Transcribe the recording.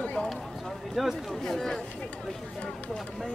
It does feel good. Make you feel like a man.